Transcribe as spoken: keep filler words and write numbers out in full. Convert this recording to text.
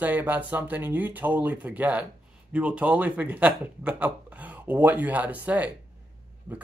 Say about something and you totally forget. You will totally forget about what you had to say.